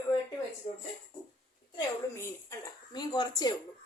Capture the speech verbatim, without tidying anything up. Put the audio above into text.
വെട്ടി വെച്ചിട്ടുണ്ട്. ഇത്രയേ ഉള്ളൂ മീൻ. അല്ല, മീൻ കുറച്ചേ ഉള്ളൂ.